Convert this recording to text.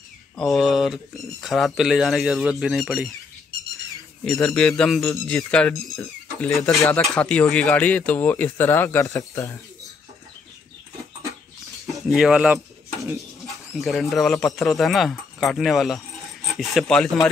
और खराद पे ले जाने की ज़रूरत भी नहीं पड़ी। इधर भी एकदम जिसका लेदर ज़्यादा खाती होगी गाड़ी तो वो इस तरह कर सकता है। ये वाला ग्राइंडर वाला पत्थर होता है ना काटने वाला, इससे पॉलिश मारी।